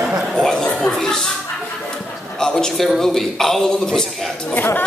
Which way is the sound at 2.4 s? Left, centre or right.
Centre.